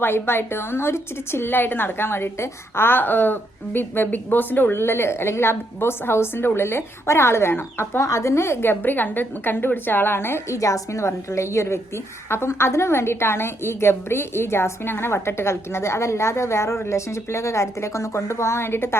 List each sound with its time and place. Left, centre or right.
0.0 s a woman's voice: left
10.5 s a woman's voice: left